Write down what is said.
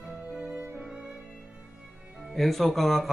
演奏家が